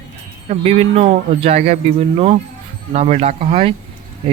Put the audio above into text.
বিভিন্ন জায়গায় বিভিন্ন নামে ডাকা হয়।